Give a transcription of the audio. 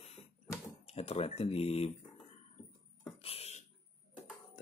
Ethernetnya di.